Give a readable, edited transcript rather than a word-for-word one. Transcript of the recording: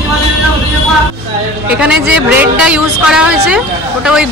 এখানে যে ব্রেডটা ইউজ করা হয়েছে ওটা ওই।